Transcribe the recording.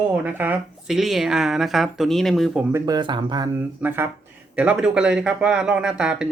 นะครับซีรีส์ AR นะครับ ตัวนี้ในมือผมเป็นเบอร์ 3,000 นะครับ เดี๋ยวเราไปดูกันเลยนะครับว่ารอกหน้าตาเป็น